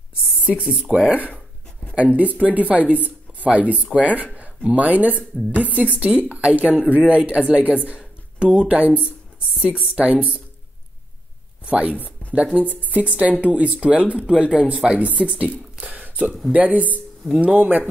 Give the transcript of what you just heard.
6 square, and this 25 is 5 square, minus this 60 I can rewrite as like as 2 times 6 times 5. That means 6 times 2 is 12, 12 times 5 is 60. So there is no